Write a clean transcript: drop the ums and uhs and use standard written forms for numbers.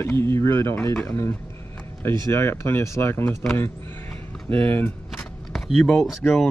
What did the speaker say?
You really don't need it. I mean, as you see, I got plenty of slack on this thing. Then U-bolts go on.